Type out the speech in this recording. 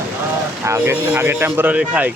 Age temporary khai.